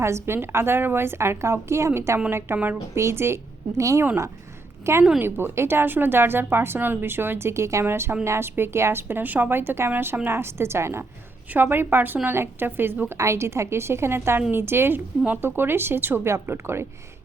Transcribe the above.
Husband, otherwise আর কাউকেই আমি তেমন একটা আমার পেজে নেইও না। কেন নিব? এটা আসলে যার যার পার্সোনাল বিষয় যে কে ক্যামেরার সামনে আসবে, কে আসবে না। সবাই তো ক্যামেরার সামনে আসতে চায় না। সবারই পার্সোনাল একটা ফেসবুক আইডি থাকে, সেখানে তার নিজের মতো করে সে ছবি আপলোড করে।